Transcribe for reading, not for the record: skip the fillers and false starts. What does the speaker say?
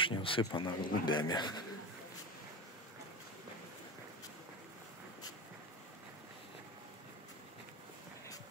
Усыпана голубями.